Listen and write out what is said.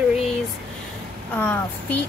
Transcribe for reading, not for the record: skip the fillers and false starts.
Feet.